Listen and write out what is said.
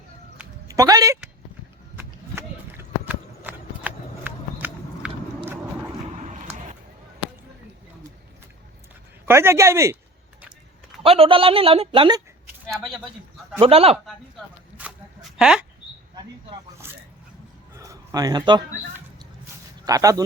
પકડી. કઈ જગ્યા આવી? ઓય ડોડા લાવ ને, લાવ ને, લાવ ને, ડોડા લાવ. હે, અહીંયા તો કાંટા.